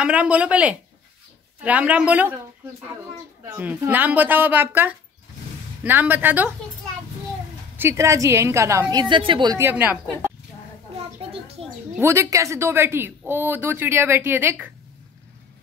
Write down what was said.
राम राम बोलो पहले, राम राम बोलो। नाम बताओ अब आपका नाम बता दो। चित्रा जी है इनका नाम, इज्जत से बोलती है अपने आप को। वो देख कैसे दो बैठी, ओ दो चिड़िया बैठी है देख।